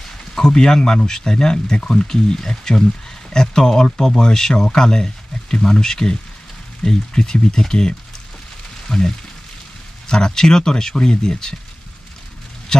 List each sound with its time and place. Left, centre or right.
0.0 s speech: centre